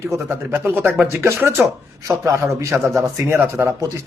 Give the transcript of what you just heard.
কত, তাদের বেতন কত একবার জিজ্ঞাসা করেছো? 17, 18, 20 হাজার যারা সিনিয়র আছে তারা 25।